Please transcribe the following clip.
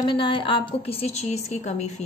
Gemini, आपको किसी चीज़ की कमी फील।